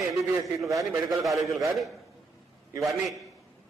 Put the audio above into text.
MBBS సీట్లు కానీ, medical కాలేజీలు కానీ ఇవన్నీ.